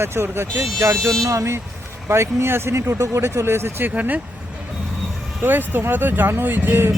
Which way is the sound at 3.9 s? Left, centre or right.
Right.